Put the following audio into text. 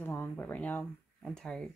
Along, but right now I'm tired.